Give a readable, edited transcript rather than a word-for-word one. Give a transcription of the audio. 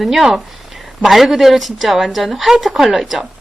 말 그대로 진짜 완전 화이트 컬러 있죠.